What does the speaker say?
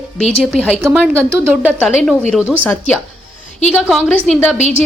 BJP ಹೈಕಮಾಂಡ್ಗಂತೂ ದೊಡ್ಡ ತಲೆನೋವಿರೋದು ಸತ್ಯ. ಈಗ ಕಾಂಗ್ರೆಸ್ನಿಂದ ಬಿಜೆಪಿ.